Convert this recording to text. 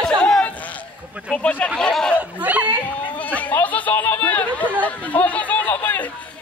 Kopacak. Hadi. Fazla zorlamayın. Fazla zorlamayın.